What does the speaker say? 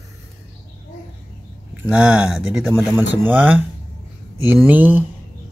Nah, jadi teman-teman semua, ini